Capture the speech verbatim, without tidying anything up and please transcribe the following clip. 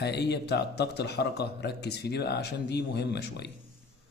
الحقيقية بتاعة طاقة الحركة؟ ركز في دي بقى عشان دي مهمة شوية.